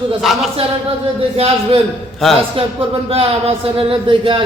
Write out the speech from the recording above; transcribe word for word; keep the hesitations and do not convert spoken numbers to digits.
আমার চ্যানেলটা যে দেখে আসবেন, হ্যাঁ। সাবস্ক্রাইব করবেন ভাই, আমার চ্যানেলে দেখে।